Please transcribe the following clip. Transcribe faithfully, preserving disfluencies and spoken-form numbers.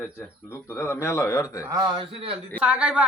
আচ্ছা, লোক তো দাদা মেলা হয়ে উঠছে। হ্যাঁ, সিরিয়াল। চা খাইবা।